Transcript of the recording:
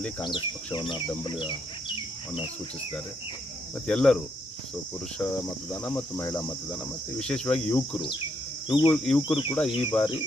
ಕಾಂಗ್ರೆಸ್ ಪಕ್ಷವನ್ನು ಬೆಂಬಲವನ್ನು ಸೂಚಿಸಿದ್ದಾರೆ. ಮತ್ತು ಎಲ್ಲರೂ, ಪುರುಷ ಮತದಾನ ಮತ್ತು ಮಹಿಳಾ ಮತದಾನ ಮತ್ತು ವಿಶೇಷವಾಗಿ ಯುವಕರು ಕೂಡ ಈ ಬಾರಿ.